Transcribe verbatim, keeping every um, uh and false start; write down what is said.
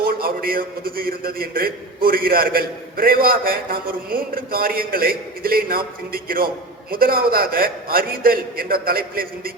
போல் அவருடைய முதுகு இருந்தது என்று கூறுகிறார்கள். விரைவாக நாம் ஒரு மூன்று காரியங்களை இதிலே நாம் சிந்திக்கிறோம். முதலாவதாக அறிதல் என்ற தலைப்பிலே சிந்தி.